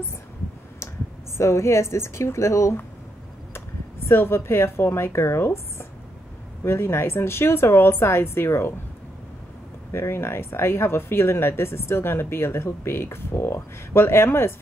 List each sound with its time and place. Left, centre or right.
1.4 s speech: left
4.1 s speech: left
9.9 s speech: left